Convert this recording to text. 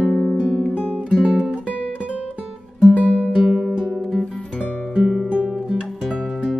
(no speech)